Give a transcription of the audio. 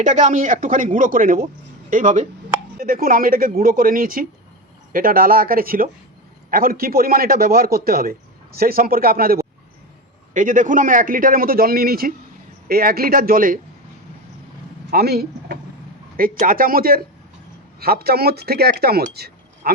এটাকে আমি একটুখানি গুঁড়ো করে নেব এইভাবে। দেখুন, আমি এটাকে গুঁড়ো করে নিয়েছি, এটা ডালা আকারে ছিল। এখন কি পরিমাণ এটা ব্যবহার করতে হবে সেই সম্পর্কে আপনাদের। এই যে দেখুন, আমি 1 লিটারের মতো জল নিয়ে নিয়েছি। এই 1 লিটার জলে আমি এই চা চামচের হাফ চামচ থেকে 1 চামচ।